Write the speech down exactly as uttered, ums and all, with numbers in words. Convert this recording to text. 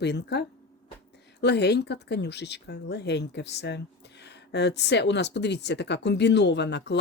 Спинка. Легенька тканюшечка, легеньке все. Це у нас, подивіться, така комбінована.